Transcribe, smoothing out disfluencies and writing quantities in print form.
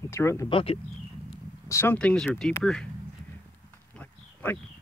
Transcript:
And throw it in the bucket. Some things are deeper, like